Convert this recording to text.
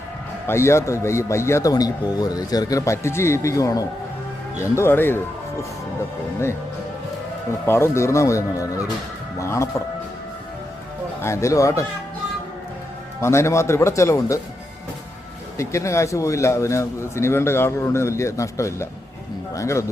വയ്യാത്ത പണിക്ക് പോകരുത്. ചെറുക്കനെ പറ്റിച്ച് ചെയ്യിപ്പിക്കുവാണോ? എന്തുവാടേ ഇത്? എന്റെ പൊന്നേ, പടം തീർന്നാൽ മതി എന്നുള്ളതാണ്. ഒരു വാണപ്പടം. ആ എന്തേലും ആട്ടെ, വന്നതിന് മാത്രം ഇവിടെ ചിലവുണ്ട്. ടിക്കറ്റിന് കാശ് പോയില്ല. പിന്നെ സിനിമകളുടെ കാർഡുകൊണ്ട് വലിയ നഷ്ടമില്ല. ഭയങ്കര.